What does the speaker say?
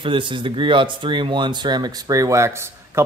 For this is the Griot's 3-in-1 ceramic spray wax.